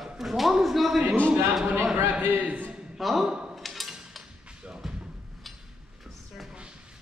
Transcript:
As long as nothing moves. Pinch that one and grab his. Huh? So. Circle.